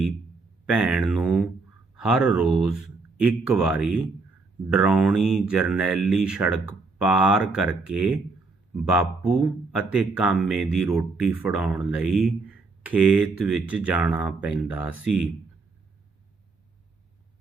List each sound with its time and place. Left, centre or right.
0.6 s speech: centre